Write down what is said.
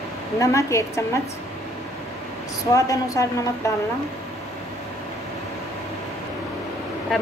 नमक 1 चम्मच, स्वाद अनुसार नमक डालना। अब।